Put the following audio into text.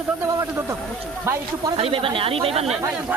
ভাই একটু পরে। আরিফ এবার নে, আরিফ এবার নে।